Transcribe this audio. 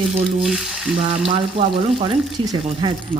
বলুন বা মালপোয়া বলুন করেন ঠিক সেরকম। হ্যাঁ।